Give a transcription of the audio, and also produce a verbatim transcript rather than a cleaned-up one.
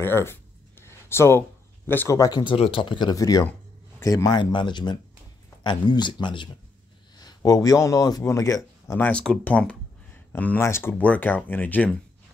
The earth. So let's go back into the topic of the video. Okay, mind management and music management. Well, we all know if we wanna get a nice good pump and a nice good workout in a gym,